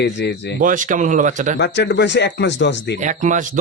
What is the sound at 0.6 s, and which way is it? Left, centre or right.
Speech, right.